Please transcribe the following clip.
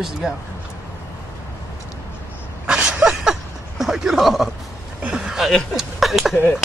To go. Knock it off.